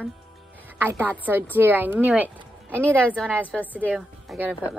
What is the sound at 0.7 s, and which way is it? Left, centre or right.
A woman's voice, centre.